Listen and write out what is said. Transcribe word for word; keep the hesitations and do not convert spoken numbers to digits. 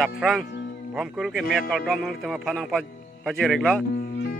Aphrang bom kuru ke me kal dom nang tama phanang pa paje regla.